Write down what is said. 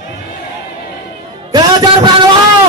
Ganjar Pranowo.